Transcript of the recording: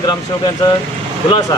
ग्रामसेवक यांचा खुलासा.